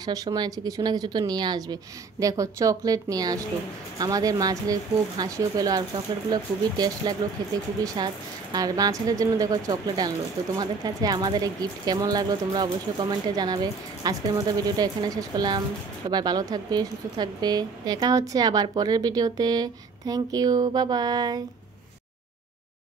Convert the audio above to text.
আসার সময় কিছু না কিছু তো নিয়ে আসবে। দেখো চকলেট নিয়ে আসলো। আমাদের মা ছেলের খুব হাসিও পেলো, আর চকলেটগুলো খুবই টেস্ট লাগলো খেতে, খুবই স্বাদ। আর মা ছেলের জন্য দেখো চকলেট আনলো। তো তোমাদের কাছে আমাদের এই গিফট কেমন লাগলো তোমরা অবশ্যই কমেন্টে জানাবে। আজকের মতো ভিডিওটা এখানে শেষ করলাম। সবাই ভালো থাকবে, সুস্থ থাকবে। দেখা হচ্ছে আবার পরের ভিডিওতে। Thank you, bye bye.